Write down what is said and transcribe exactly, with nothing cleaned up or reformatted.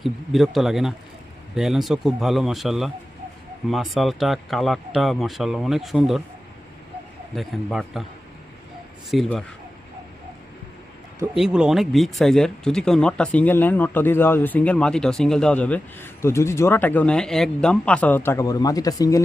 কি বিরক্ত লাগে না। ব্যালেন্সও খুব ভালো মাশাল্লাহ। মাসালটা, কালারটা মাশাল্লাহ অনেক সুন্দর। দেখেন বারটা সিলভার। তো এইগুলো অনেক বিগ সাইজের। যদি কেউ নটটা সিঙ্গেল নেন, নটটা দিয়ে দেওয়া যাবে সিঙ্গেল, মাদিটাও সিঙ্গেল দেওয়া যাবে। তো যদি জোড়াটা কেউ নেয়, একদম পাঁচ হাজার টাকা পড়বে। মাদিটা সিঙ্গেল।